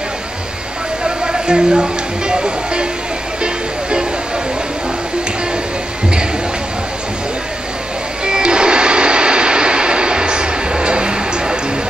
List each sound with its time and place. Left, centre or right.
1.0 s speech: right
8.3 s vehicle: right